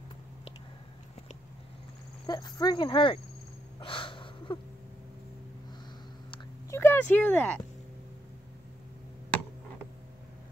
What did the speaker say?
That freaking hurt. You guys hear that?